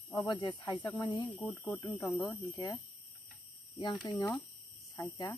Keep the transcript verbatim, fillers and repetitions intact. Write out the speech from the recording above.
Obo je saijakmani good good wng tongo hinkhe yang tui no saika.